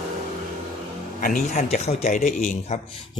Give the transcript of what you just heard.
อันนี้ท่านจะเข้าใจได้เองครับ